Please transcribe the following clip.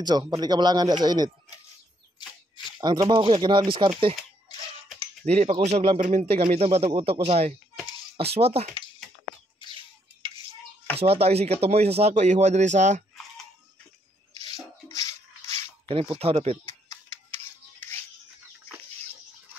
Para di ka malangan diya sa init. Ang trabaho ko ya kinahanglan diskarte. Dili pa kusog lang perminti, gamiton pa tong utok usahay. Aswata. Aswata ang si katumoy sa sako ihuwa diri sa kaning puthaw dapit.